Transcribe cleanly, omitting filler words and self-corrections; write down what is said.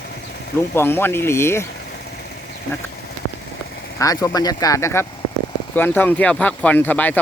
ลุงป่องม่วนอีหลี นะ หาชมบรรยากาศนะครับ ชวนท่องเที่ยวพักผ่อนสบาย